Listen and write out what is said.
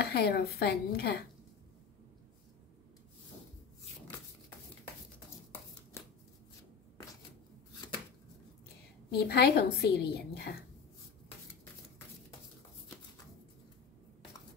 Hierophant ค่ะ มีไพ่ของสี่เหรียญค่ะ